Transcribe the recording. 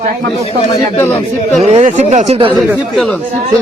এই সিপটা সিপটা।